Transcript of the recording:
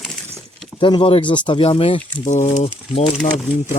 Ten worek zostawiamy, bo można w nim